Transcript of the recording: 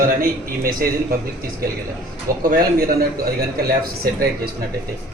అని ఈ మెసేజ్ని పబ్లిక్ తీసుకెళ్ళగలరు. ఒకవేళ మీరు అన్నట్టు అది కనుక ల్యాబ్స్ సెటరైట్ చేసినట్టయితే.